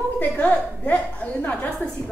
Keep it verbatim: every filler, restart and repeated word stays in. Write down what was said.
Uite că de, în această situație